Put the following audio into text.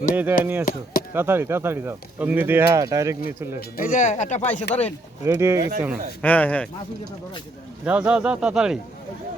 নিয়ে যায়, নিয়ে এসো, তাড়াতাড়ি তাড়াতাড়ি যাও। অমনি দিয়ে, হ্যাঁ, ডাইরেক্ট নিয়ে চলে এসো। এই যে একটা পাইছে, ধরেন। রেডি হয়ে গেছে আমরা। হ্যাঁ হ্যাঁ, যাও যাও যাও তাড়াতাড়ি।